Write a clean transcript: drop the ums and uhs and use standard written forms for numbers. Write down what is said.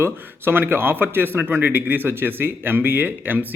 So మనకి offer చేస్తున్నటువంటి degrees వచ్చేసి ఎంబీఏ, ఎంసీఏ.